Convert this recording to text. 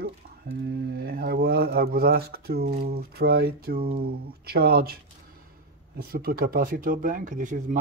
I was asked to try to charge a supercapacitor bank. This is